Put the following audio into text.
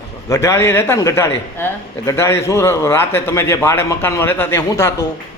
ગઢાળી રહેતા ને ગઢાળી? હા. ગઢાળી શું રાતે તમે જે ભાડે મકાનમાં રહેતા ત્યાં શું થતું?